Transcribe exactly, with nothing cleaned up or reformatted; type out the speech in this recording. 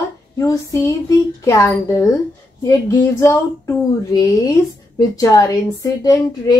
You see the candle, it gives out two rays which are incident ray.